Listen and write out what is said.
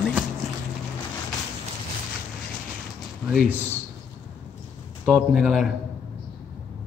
Olha isso. Top, né, galera?